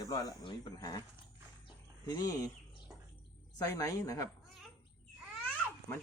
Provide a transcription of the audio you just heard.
ยบร้อยแล้ว บ่มีปัญหา ทีนี้ไส้ในนะครับ มัน